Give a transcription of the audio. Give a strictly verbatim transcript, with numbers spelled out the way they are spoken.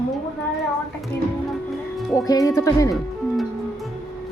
ও খেয়ে নিয়ে তোরটা খেয়ে নেবে।